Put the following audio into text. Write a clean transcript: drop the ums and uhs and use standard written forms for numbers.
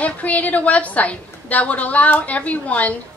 I have created a website that would allow everyone